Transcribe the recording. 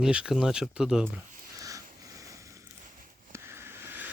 Ніжка начебто добра.